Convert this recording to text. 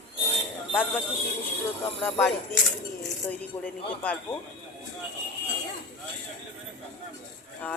বাদ বাকি জিনিসগুলো তো আমরা বাড়িতেই তৈরি করে নিতে পারবো। আর।